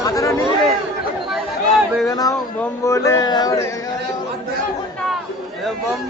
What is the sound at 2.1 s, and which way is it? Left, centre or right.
Speech, centre.